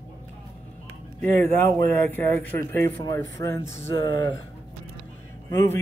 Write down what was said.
Yeah, that way I can actually pay for my friend's movie.